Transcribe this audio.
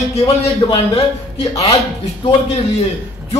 केवल एक डिमांड है कि आज स्टोर के लिए जो।